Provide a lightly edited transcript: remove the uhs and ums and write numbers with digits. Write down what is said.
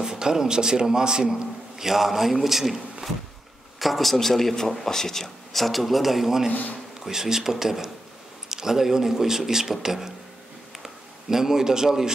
Fukarom, sa siromasima, ja najimućniji. Kako sam se lijepo osjećao. Zato gledaju one koji su ispod tebe. Gledaju one koji su ispod tebe. Nemoj da žališ.